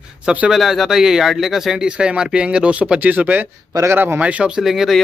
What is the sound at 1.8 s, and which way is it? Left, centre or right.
Speech, centre.